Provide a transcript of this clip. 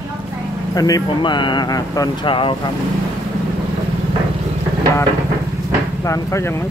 อันนี้ผมมาตอนเช้าครับ ร้านเขายังไม่